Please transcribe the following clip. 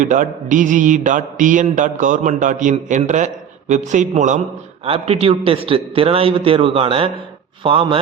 www.dge.tn.government.in என்ற website மூலம் aptitude test திறனாய்வு தேர்வுக்கான ஃபார்மை